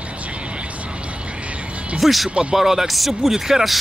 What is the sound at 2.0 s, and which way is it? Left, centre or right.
Speech, centre.